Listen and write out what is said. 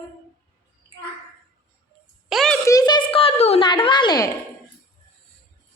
ఏ తీసేసుకోవద్దు, నడవాలి.